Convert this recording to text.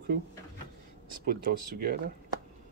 Let's put those together.